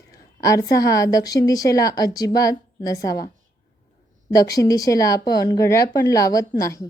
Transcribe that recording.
आरसा हा दक्षिण दिशेला अजिबात नसावा. दक्षिण दिशेला आपण घड्याळ पण लावत नाही.